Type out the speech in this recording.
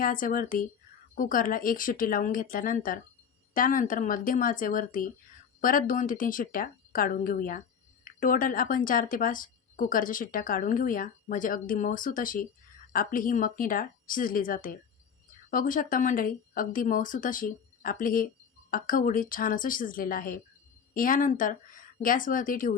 आचेवरती कुकरला एक शिट्टी लावून घेतल्यानंतर त्यानंतर मध्यम आचेवरती परत 2 ते 3 शिट्ट्या काढून घेऊया. टोटल आपण 4 ते 5 कुकरच्या शिट्ट्या काढून घेऊया, म्हणजे अगदी मऊसूत अशी आपली ही मखनी डाळ शिजली जाते. बघू शकता मंडळी, अगदी मऊसूत अशी आपली हे अख्खं उडीद छान असं शिजलेलं आहे. यानंतर गॅसवरती ठेवू.